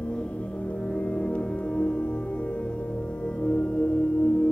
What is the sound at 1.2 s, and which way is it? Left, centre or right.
Music, left.